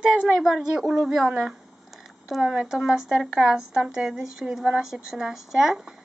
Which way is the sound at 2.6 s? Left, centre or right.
Centre.